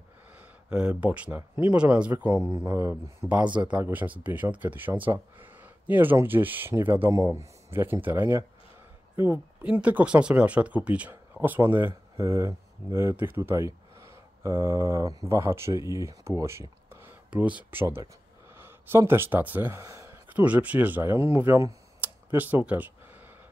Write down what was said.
boczne. Mimo że mają zwykłą bazę, tak, 850, 1000, nie jeżdżą gdzieś nie wiadomo w jakim terenie i tylko chcą sobie na przykład kupić osłony tych tutaj wahaczy i półosi plus przodek. Są też tacy, którzy przyjeżdżają i mówią: wiesz co, Łukasz,